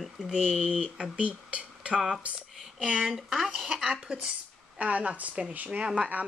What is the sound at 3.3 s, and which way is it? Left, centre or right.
Speech, centre.